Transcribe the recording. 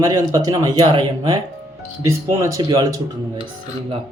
மாதிரி வந்து பார்த்தீங்கன்னா மையா அரையாம இப்படி ஸ்பூன் வச்சு இப்படி வலிச்சு விட்ருணும் கைஸ், சரிங்களா?